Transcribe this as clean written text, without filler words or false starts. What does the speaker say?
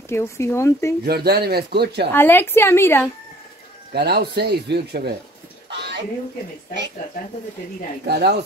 Que eu fiz ontem. Jordani, me escucha? Alexia, mira. Canal 6, viu? Deixa eu ver. Creo que me estás tratando de pedir algo. Canal.